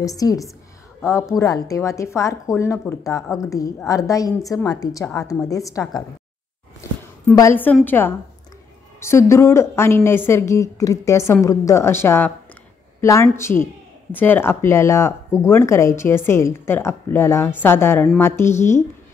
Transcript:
Seeds पुराल तेव्हा ते फार खोल न पुरता अगदी अर्धा इंच मातीच्या आतमध्येच टाकावे. बाल्समच्या सुदृढ आणि नैसर्गिकरित्या समृद्ध अशा प्लांटची जर आपल्याला उगवण करायची असेल तर आपल्याला साधारण माती ही